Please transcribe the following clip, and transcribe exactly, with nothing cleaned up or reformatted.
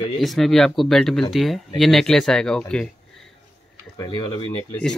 इसमें भी आपको बेल्ट मिलती है। ये नेकलेस आएगा, ओके। पहले वाला भी नेकलेस।